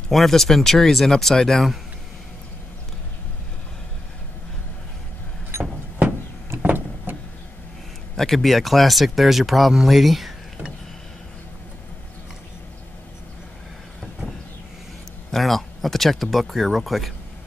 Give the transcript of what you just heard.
I wonder if this Venturi's in upside down. That could be a classic, there's your problem, lady. I don't know. I'll have to check the book here real quick.